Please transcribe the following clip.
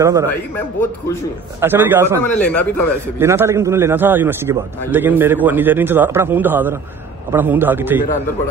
भाई मैं बहुत खुश हूँ। अच्छा मेरी बात सुन, मैंने लेना भी था, वैसे भी लेना था, लेकिन तूने लेना था यूनिवर्सिटी के बाद, लेकिन मेरे को इतनी देर नहीं चला। अपना फोन दिखा जरा, अपना फोन दिखा कितने। मेरा अंदर पड़ा।